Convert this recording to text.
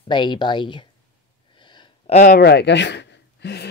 Baby. All right, guys.